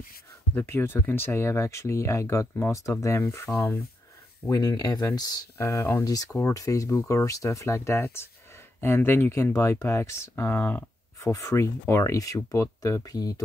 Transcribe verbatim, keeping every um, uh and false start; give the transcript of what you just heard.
The P O tokens I have, actually, I got most of them from winning events uh, on Discord, Facebook, or stuff like that. And then you can buy packs uh, for free, or if you bought the P E.